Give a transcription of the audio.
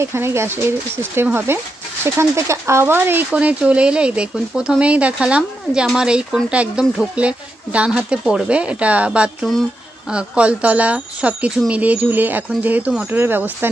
এখানে গ্যাসের সিস্টেম হবে। সেখান থেকে আবার এই কোণে চলে এলে এই দেখুন, প্রথমেই দেখালাম যে আমার এই কোণটা একদম ঢুকলে ডান হাতে পড়বে। এটা বাথরুম, কলতলা সব কিছু মিলিয়ে ঝুলিয়ে। এখন যেহেতু মোটরের ব্যবস্থা।